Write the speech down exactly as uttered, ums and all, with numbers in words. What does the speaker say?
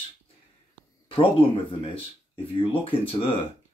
Problem with them is, if you look into there,